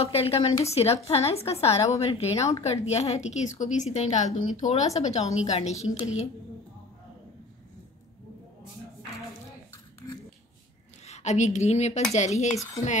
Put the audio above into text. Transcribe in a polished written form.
Cocktail का मैंने जो सिरप था ना इसका सारा वो मैंने ड्रेन आउट कर दिया है, ठीक है। इसको भी इसी तरह ही डाल दूँगी, थोड़ा सा बचाऊंगी गार्निशिंग के लिए। अब ये ग्रीन मेरे पास जेली है, इसको मैं